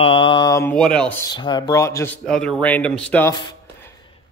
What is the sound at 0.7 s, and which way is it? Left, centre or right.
Speech, centre.